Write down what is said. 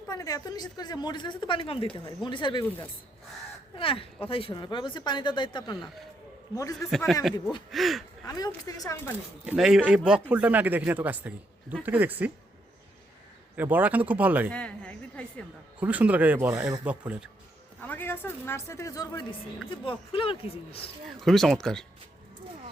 পানি এত নিষেধ করে যে মরিচ গাছে তো পানি কম দিতে হয়, মরিচ আর বেগুন গাছ। না, কথাই শোনার পরে বলছে পানি দেওয়ার দায়িত্ব আপনার না, মরিচ গাছে পানি আমি দিব, আমি অফিস থেকে এসে আমি পানি দিই। না, এই বক ফুলটা আমি আগে দেখিনি এত কাছ থেকে, দূর থেকে দেখছি। এটা বড়া কিন্তু খুব ভালো লাগে। হ্যাঁ হ্যাঁ, একদিন খাইছি আমরা। খুবই সুন্দর লাগে এই বড়া, এই বক ফুলের। আমাকে গাছটা নার্সারি থেকে জোর করে দিচ্ছে, বলছি বক ফুল আবার কি জিনিস। খুবই চমৎকার।